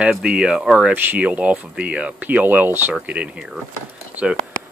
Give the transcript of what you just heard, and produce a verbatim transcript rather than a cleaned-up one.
Have the uh, R F shield off of the uh, P L L circuit in here. So.